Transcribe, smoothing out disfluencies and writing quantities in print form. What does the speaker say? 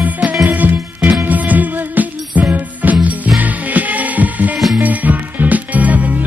Do a little soul searching. Loving you.